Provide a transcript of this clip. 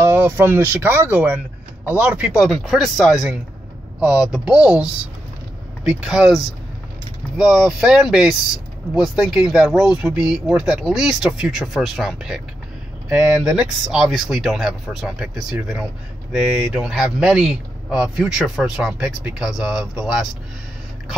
From the Chicago end, a lot of people have been criticizing the Bulls because the fan base was thinking that Rose would be worth at least a future first-round pick. And the Knicks obviously don't have a first-round pick this year. They don't have many future first-round picks because of the last